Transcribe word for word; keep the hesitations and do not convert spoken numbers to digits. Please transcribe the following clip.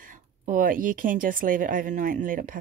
Or you can just leave it overnight and let it puff.